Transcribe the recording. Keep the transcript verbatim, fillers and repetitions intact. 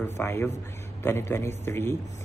five, twenty twenty-three.